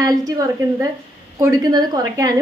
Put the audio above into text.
കൊടുക്കുന്നത് കുറയ്ക്കാനും.